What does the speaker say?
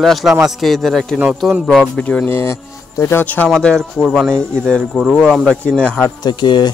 চলে আসলাম আজকে ঈদের একটি নতুন ব্লগ ভিডিও নিয়ে। তো এটা হচ্ছে আমাদের কোরবানি ঈদের গরু আমরা কিনে হাট থেকে।